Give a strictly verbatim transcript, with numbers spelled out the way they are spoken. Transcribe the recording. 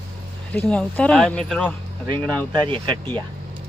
રીંગણા ઉતારો. હા મિત્રો, રીંગણા ઉતારીએ કટિયા.